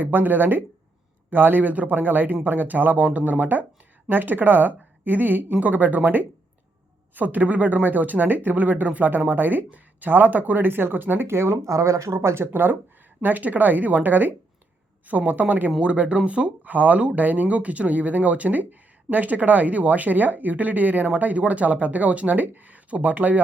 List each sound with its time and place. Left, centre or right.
0.0 s speech: right
13.2 s speech: right